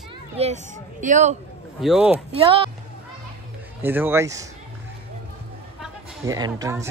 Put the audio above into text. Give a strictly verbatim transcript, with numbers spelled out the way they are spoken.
Yes. यो। यो। यो। ये देखो guys, ये एंट्रेंस।